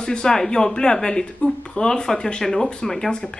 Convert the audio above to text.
Så här, jag blev väldigt upprörd för att jag kände också mig ganska.